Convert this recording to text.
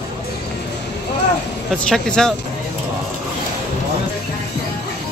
Let's check this out.